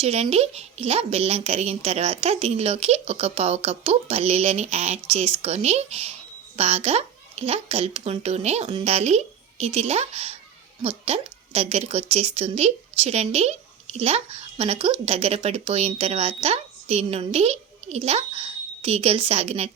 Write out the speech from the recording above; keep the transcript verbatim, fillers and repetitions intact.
చూడండి, ఇలా బెల్లం కరిగిన తర్వాత దీనిలోకి ఒక పావు కప్పు పల్లీలని యాడ్ చేసుకొని బాగా ఇలా కలుపుకుంటూనే ఉండాలి. ఇది ఇలా మొత్తం దగ్గరికి వచ్చేస్తుంది. చూడండి, ఇలా మనకు దగ్గర పడిపోయిన తర్వాత దీని నుండి ఇలా తీగలు సాగినట్టు.